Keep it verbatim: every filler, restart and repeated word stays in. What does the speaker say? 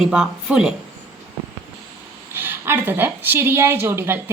ജ്യോതിബ ഫുലെ. അടുത്തത് ശരിയായ ജോഡികൾ.